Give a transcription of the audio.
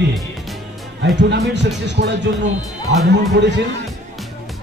এই tournament success করার জন্য আগমন করেছেন।